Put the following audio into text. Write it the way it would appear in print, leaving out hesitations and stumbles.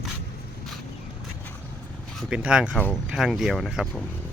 มันเป็นทางเขาทางเดียวนะครับผม